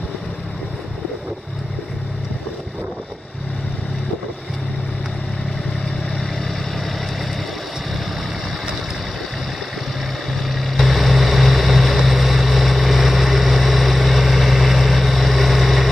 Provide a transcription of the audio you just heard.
(no speech)